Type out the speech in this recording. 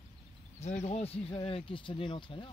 Vous avez le droit aussi de questionner l'entraîneur.